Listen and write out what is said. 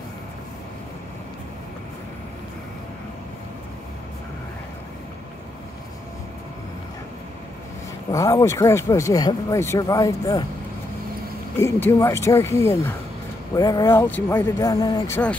Well, how was Christmas? Did everybody survive the eating too much turkey and whatever else you might have done in excess?